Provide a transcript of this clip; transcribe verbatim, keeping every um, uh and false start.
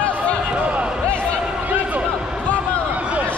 Два балла.